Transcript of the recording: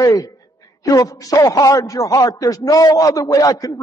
You have so hardened your heart. There's no other way I can